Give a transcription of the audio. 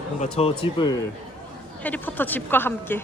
뭔가 저 집을 해리포터 집과 함께.